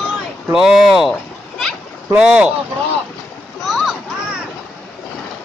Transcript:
Flow. Flow.